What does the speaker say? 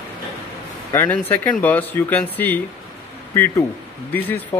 And in second bus you can see P2. This is for